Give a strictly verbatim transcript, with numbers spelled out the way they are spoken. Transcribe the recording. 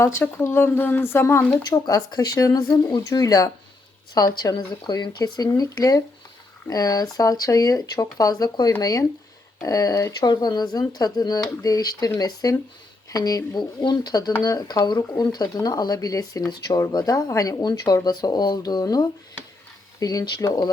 Salça kullandığınız zaman da çok az kaşığınızın ucuyla salçanızı koyun. Kesinlikle e, salçayı çok fazla koymayın. E, çorbanızın tadını değiştirmesin. Hani bu un tadını, kavruk un tadını alabilirsiniz çorbada. Hani un çorbası olduğunu bilinçli olarak.